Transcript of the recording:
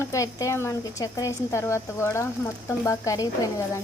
మనకైతే మనకి చక్కెర వేసిన తర్వాత కూడా మొత్తం బాగా కరిగిపోయింది కదండి.